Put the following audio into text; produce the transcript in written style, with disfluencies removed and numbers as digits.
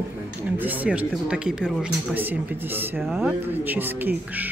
Десерты, вот такие пирожные по 7,50. Чизкейк.